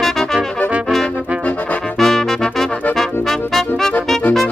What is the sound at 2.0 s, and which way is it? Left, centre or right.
Music, centre.